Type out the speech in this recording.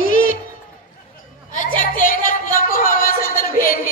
अच्छा, चेनच नको हवं असेल तर भेंडी.